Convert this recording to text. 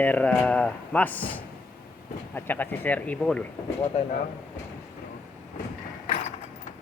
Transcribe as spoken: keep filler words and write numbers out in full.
Sir ah, Mas at saka si Sir Ibol. Kuha tayo na.